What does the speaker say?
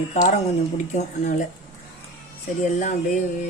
காரம் கொஞ்சம் பிடிக்கும், அதனால் சரி எல்லாம் அப்படியே.